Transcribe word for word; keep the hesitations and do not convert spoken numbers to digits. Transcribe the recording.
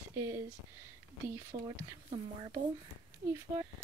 This is the floor. It's kind of like a marble floor.